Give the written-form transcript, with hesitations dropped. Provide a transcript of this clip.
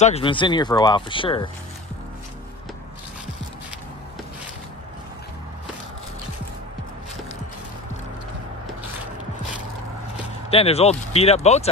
Sucker's been sitting here for a while for sure. Then there's old beat up boats